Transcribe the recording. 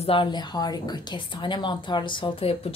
Sizlerle harika kestane mantarlı salata yapacağım.